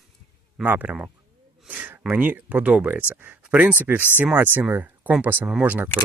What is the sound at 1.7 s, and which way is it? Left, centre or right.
Speech, right.